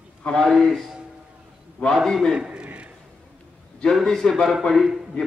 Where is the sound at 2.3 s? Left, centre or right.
Right.